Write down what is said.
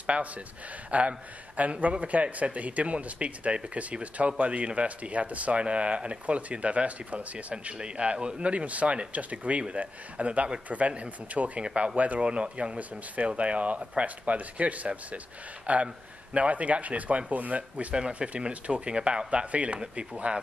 Spouses. And Robert Verkerk said that he didn't want to speak today because he was told by the university he had to sign an equality and diversity policy, essentially, or not even sign it, just agree with it, and that that would prevent him from talking about whether or not young Muslims feel they are oppressed by the security services. Now, I think actually it's quite important that we spend like 15 minutes talking about that feeling that people have.